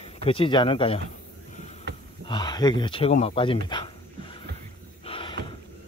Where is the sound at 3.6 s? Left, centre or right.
Centre.